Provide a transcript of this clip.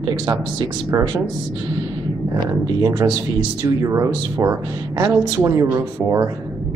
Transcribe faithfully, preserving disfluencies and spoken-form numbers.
Takes up six persons, and the entrance fee is two euros for adults, one euro for.